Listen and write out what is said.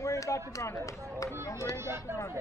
Worry about the runner. Don't worry about the runner.